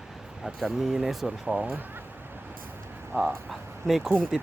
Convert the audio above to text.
อาจจะมีในส่วนของ เนคุงติด